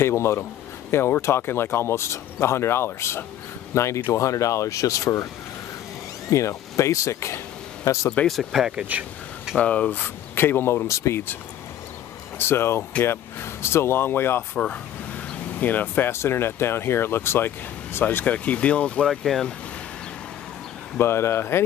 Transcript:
Cable modem. You know, we're talking like almost $100, $90 to $100 just for, you know, basic. That's the basic package of cable modem speeds. So, yeah, still a long way off for, you know, fast internet down here, it looks like. So I just got to keep dealing with what I can. But